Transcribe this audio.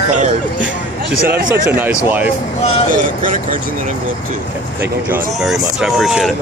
Card. She said, I'm such a nice wife. The credit card's in that envelope too. Okay, thank you, John, very much. I appreciate it.